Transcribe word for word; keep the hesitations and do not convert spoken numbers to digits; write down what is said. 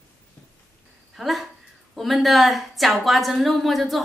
好了，我们的角瓜蒸肉末就做。